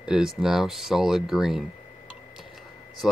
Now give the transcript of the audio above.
It is now solid green. So